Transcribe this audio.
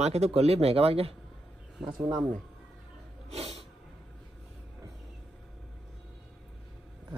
Mã kết thúc clip này các bác nhé. Mã số 5 này.